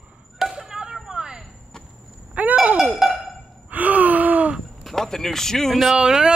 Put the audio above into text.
There's another one. I know. Not the new shoes. No, no, no.